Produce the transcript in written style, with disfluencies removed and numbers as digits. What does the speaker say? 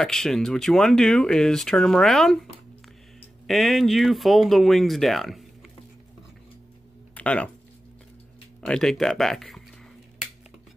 What you want to do is turn them around and you fold the wings down. I know. I take that back.